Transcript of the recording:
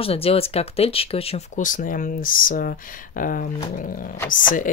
Можно делать коктейльчики очень вкусные с